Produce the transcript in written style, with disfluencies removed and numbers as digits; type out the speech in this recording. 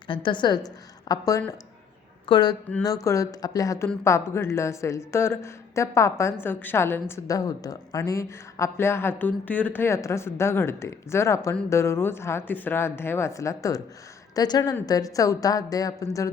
आणि तसंच आपण कळत न कळत आपल्या हातून पाप घडलं असेल तर त्या पापांचं क्षालनसुद्धा होतं आणि आपल्या हातून तीर्थयात्रासुद्धा घडते, जर आपण दररोज हा तिसरा अध्याय वाचला तर. त्याच्यानंतर चौथा अध्याय आपण जर